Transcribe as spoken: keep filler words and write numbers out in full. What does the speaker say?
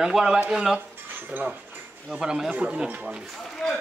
And go on about hill now. You know. Yo, put on my foot in there.